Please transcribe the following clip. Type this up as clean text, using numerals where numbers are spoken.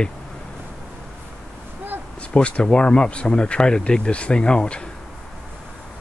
It's supposed to warm up, so I'm going to try to dig this thing out.